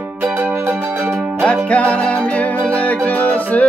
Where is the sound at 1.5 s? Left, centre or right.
Centre.